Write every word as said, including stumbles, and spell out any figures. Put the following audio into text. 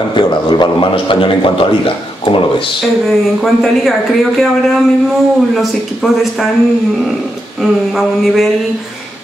Empeorado el balonmano español en cuanto a liga? ¿Cómo lo ves? Eh, en cuanto a liga, creo que ahora mismo los equipos están mm, a un nivel.